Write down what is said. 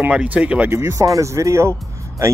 Somebody take it. Like, if you find this video and